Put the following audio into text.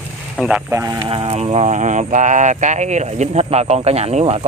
Em đặt ba cái là dính hết ba con cả nhà. Nếu mà có.